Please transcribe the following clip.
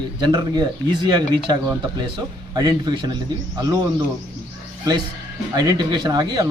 ಜನರಿಗೆ ಈಸಿಯಾಗಿ ರೀಚ್ ಆಗುವಂಥ ಪ್ಲೇಸು ಐಡೆಂಟಿಫಿಕೇಷನಲ್ಲಿದ್ದೀವಿ. ಅಲ್ಲೂ ಒಂದು ಪ್ಲೇಸ್ ಐಡೆಂಟಿಫಿಕೇಷನ್ ಆಗಿ.